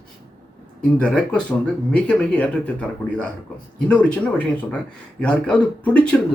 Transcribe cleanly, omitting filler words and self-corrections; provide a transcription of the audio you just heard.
இந்த ரெக்வஸ்ட் வந்து மிக மிக ஏற்றத்தை தரக்கூடியதாக இருக்கும். இன்னொரு சின்ன விஷயம் சொல்கிறேன். யாருக்காவது பிடிச்சிருந்தது.